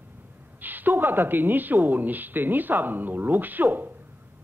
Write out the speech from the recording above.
一片二升にして二三の六升。